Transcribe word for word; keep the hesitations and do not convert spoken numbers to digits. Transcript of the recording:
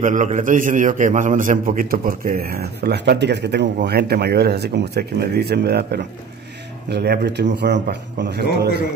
Pero lo que le estoy diciendo yo que más o menos sé un poquito porque por las pláticas que tengo con gente mayores, así como usted que me dicen, ¿verdad? Pero en realidad yo estoy muy joven para conocer todo eso.